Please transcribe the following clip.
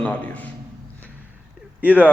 Alıyor. İza.